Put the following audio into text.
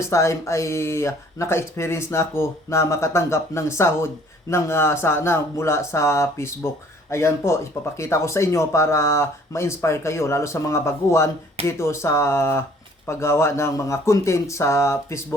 Time ay naka-experience na ako na makatanggap ng sahod mula sa Facebook. Ayan po, ipapakita ko sa inyo para ma-inspire kayo, lalo sa mga baguhan dito sa paggawa ng mga content sa Facebook.